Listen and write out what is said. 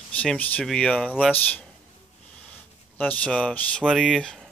Seems to be less sweaty.